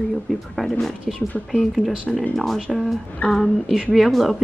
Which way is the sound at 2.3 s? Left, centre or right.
Centre.